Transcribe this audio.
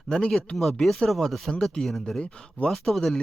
ನನಗೆ ತುಂಬ ಬೇಸರವಾದ ಸಂಗತಿ ಏನೆಂದರೆ, ವಾಸ್ತವದಲ್ಲಿ.